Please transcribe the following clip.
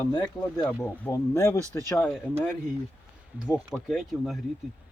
Не кладе, бо не вистачає енергії двох пакетів нагріти.